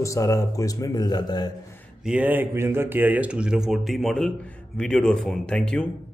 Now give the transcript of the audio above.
वो सारा आपको इसमें मिल जाता है। ये है हिकविजन का KIS 204T model video door phone. Thank you.